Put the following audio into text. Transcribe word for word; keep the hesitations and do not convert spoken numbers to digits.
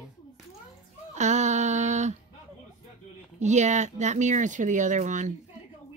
Uh, yeah, that mirror is for the other one.